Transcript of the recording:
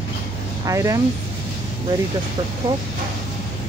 Items ready just for cook.